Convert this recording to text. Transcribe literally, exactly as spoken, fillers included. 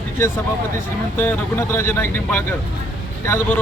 चे सभापती श्रीमंत रघुनाथराजे नाईक निंबाळकर, त्याचबरोबर.